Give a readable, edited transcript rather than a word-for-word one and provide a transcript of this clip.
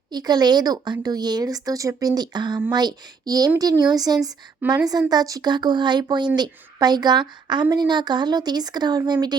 ఇక లేదు అంటూ ఏడుస్తూ చెప్పింది ఆ అమ్మాయి. ఏమిటి న్యూసెన్స్, మనసంతా చికాకుగా అయిపోయింది. పైగా ఆమెని నా కారులో తీసుకురావడం ఏమిటి?